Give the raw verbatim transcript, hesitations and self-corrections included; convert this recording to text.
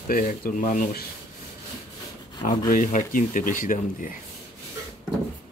একজন মানুষ আগ্রহী হয় কিনতে বেশি দাম দিয়ে।